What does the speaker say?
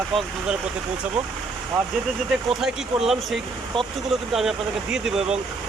কক্সবাজারের পথে পৌঁছাবো। আর যেতে যেতে কোথায় কি করলাম সেই তথ্যগুলো কিন্তু আমি আপনাদেরকে দিয়ে দেবো এবং